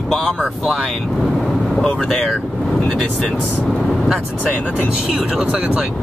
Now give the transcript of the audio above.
Bomber flying over there in the distance. That's insane. That thing's huge. It looks like it's like